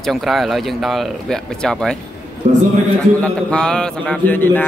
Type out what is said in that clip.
ចុងក្រោយឥឡូវយើងដល់វគ្គបញ្ចប់ហើយ លទ្ធផលសម្រាប់យើងនីណា។